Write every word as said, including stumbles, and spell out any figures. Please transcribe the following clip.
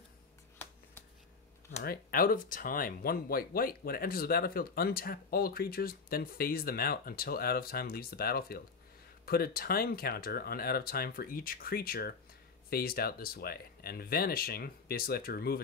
All right, Out of Time. One white, white. When it enters the battlefield, untap all creatures, then phase them out until Out of Time leaves the battlefield. Put a time counter on Out of Time for each creature phased out this way. And Vanishing, basically have to remove a